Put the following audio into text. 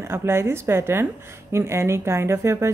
Apply this pattern in any kind of your.